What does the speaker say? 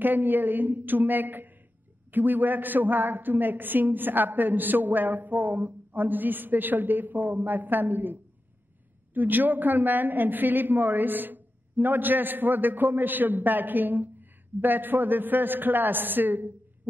Ken Yellin to make, we work so hard to make things happen so well on this special day for my family. To Joe Coleman and Philip Morris, not just for the commercial backing, but for the first-class